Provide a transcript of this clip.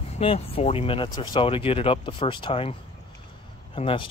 40 minutes or so to get it up the first time. And that's